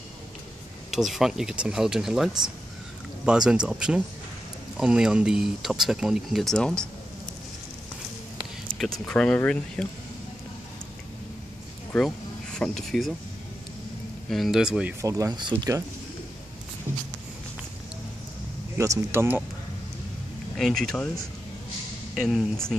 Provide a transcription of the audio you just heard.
Towards the front you get some halogen headlights. Bizones are optional. Only on the top spec model you can get xenons. Get some chrome over in here. Grille, front diffuser, and those where your fog lamps would go. You got some Dunlop AMG tires and